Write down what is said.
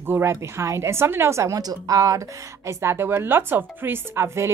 Go right behind. And something else I want to add is that there were lots of priests available.